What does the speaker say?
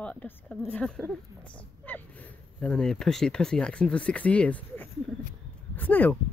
Just comes out. I don't know, pussy accent for 60 years. Snail.